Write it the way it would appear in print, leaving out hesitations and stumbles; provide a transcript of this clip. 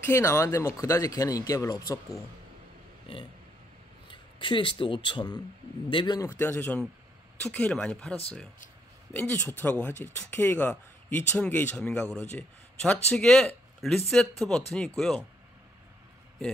K 나왔는데 뭐 그다지 걔는 인기가 별로 없었고. 예. QXD 5000. 내비형님 그때 당시에 전 2K를 많이 팔았어요. 왠지 좋더라고 하지. 2K가 2000개의 점인가 그러지. 좌측에 리세트 버튼이 있고요. 예.